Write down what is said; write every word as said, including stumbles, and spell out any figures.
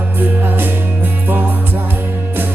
อึดอัดมันฟ้องใจ